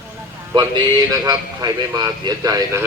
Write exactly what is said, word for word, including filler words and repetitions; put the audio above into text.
วันนี้นะครับใครไม่มาเสียใจนะฮะ